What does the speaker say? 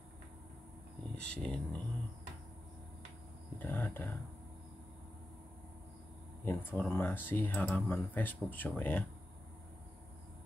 Di sini tidak ada informasi halaman Facebook, coba ya.